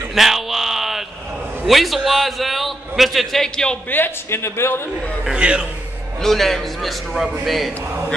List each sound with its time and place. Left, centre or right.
0.1 s a sound: centre
1.7 s a man's voice: centre
3.9 s a man's voice: left
5.2 s a man's voice: centre
6.2 s a man's voice: centre